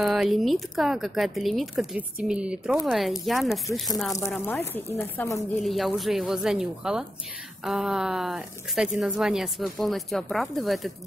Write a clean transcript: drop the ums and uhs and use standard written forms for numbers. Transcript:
Лимитка, какая-то лимитка 30-миллилитровая. Я наслышана об аромате, и на самом деле я уже его занюхала. Кстати, название свое полностью оправдывает. Это